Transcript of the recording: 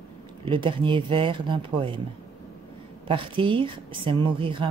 Le dernier vers d'un poème. Partir, c'est mourir un.